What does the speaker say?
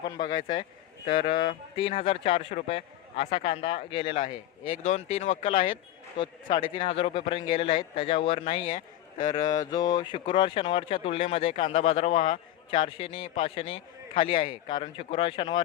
आपण बघायचं आहे तर 3400 रुपये असा कांदा गेलेला आहे. एक, दोन, तीन वक्कल आहेत, तो 3500 रुपयेपर्यंत गेलेला आहे, त्याच्यावर नाही आहे. तर जो शुक्रवार शनिवारच्या तुलनेमध्ये कांदा बाजारभाव हा 400नी 500नी खाली आहे, कारण शुक्रवार शनिवार.